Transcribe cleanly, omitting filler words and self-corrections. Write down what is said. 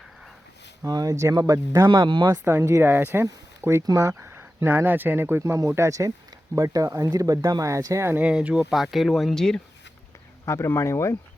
જેમાં બધામાં મસ્ત અંજીર આવ્યા છે. કોઈકમાં નાના છે અને કોઈકમાં મોટા છે, બટ અંજીર બધામાં આવ્યા છે. અને જુઓ, પાકેલું અંજીર આ પ્રમાણે હોય.